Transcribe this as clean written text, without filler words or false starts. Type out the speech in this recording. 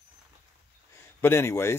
But anyway,